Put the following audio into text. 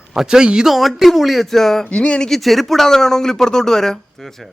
അച്ഛാ, ഇത് അടിപൊളി അച്ഛാ. ഇനി എനിക്ക് ചെരുപ്പിടാതെ വേണമെങ്കിൽ ഇപ്പുറത്തോട്ട് വരാം. തീർച്ചയായിട്ടും.